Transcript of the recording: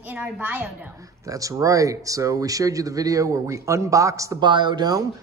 In our biodome. That's right. So we showed you the video where we unboxed the biodome.